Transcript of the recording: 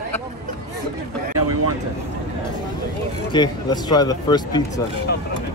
Yeah, we want it. Okay, let's try the first pizza.